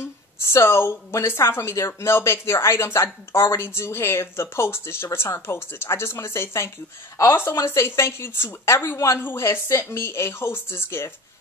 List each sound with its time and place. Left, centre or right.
0.0 s speech: left